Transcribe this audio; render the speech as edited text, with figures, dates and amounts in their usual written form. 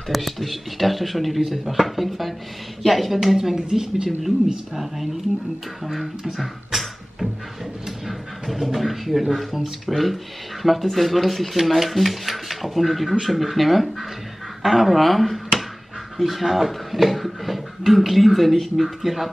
Ich dachte schon, die Luisa ist wach. Auf jeden Fall. Ja, ich werde mir jetzt mein Gesicht mit dem LumiSpa reinigen und also mein Hyaluron Spray. Ich mache das ja so, dass ich den meistens auch unter die Dusche mitnehme. Aber ich habe den Cleanser nicht mitgehabt.